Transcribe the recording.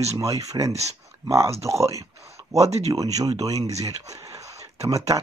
My friends، مع أصدقائي. What did you enjoy doing there؟ تمتعت.